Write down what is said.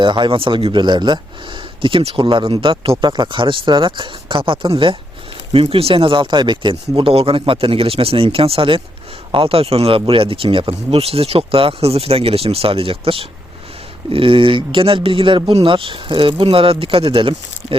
Hayvansal gübrelerle dikim çukurlarında toprakla karıştırarak kapatın ve mümkünse en az 6 ay bekleyin. Burada organik maddenin gelişmesine imkan sağlayın. 6 ay sonra buraya dikim yapın. Bu size çok daha hızlı fidan gelişimi sağlayacaktır. Genel bilgiler bunlar. Bunlara dikkat edelim.